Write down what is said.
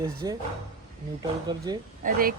બેસજે, neutral કરજે. અરે.